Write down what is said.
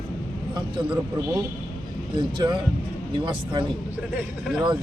रामचंद्र प्रभू त्यांच्या निवासस्थानी विराज.